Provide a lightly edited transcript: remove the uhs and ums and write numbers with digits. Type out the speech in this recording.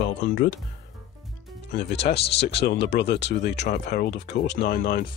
1200. And the Vitesse, six-cylinder brother to the Triumph Herald, of course, 994.